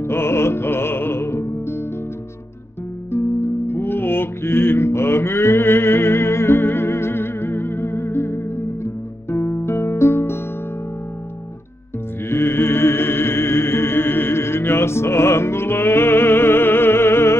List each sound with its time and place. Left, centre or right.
0.0 s music: left
3.1 s music: left
12.3 s music: left